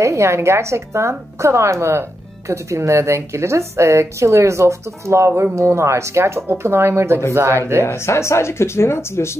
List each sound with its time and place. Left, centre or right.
0.0 s speech: right
7.8 s speech: left